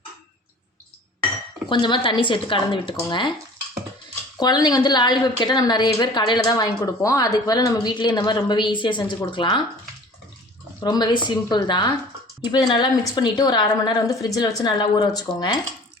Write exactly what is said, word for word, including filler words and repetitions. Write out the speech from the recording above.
கொஞ்சமாக தண்ணி சேர்த்து கலந்து விட்டுக்கோங்க. குழந்தைங்க வந்து லாலிபப் கேட்டால் நம்ம நிறைய பேர் கடையில் தான் வாங்கி கொடுப்போம். அதுக்கு பதிலா நம்ம வீட்டிலேயே இந்த மாதிரி ரொம்பவே ஈஸியாக செஞ்சு கொடுக்கலாம். ரொம்பவே சிம்பிள் தான். இப்போ இதை நல்லா மிக்ஸ் பண்ணிவிட்டு ஒரு அரை மணி நேரம் வந்து ஃப்ரிட்ஜில் வச்சு நல்லா ஊற வச்சுக்கோங்க.